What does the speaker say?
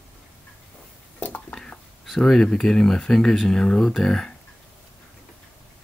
Sorry to be getting my fingers in your road there.